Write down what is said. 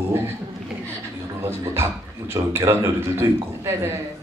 여러 가지 뭐 닭, 저 계란 요리들도 있고. 네네.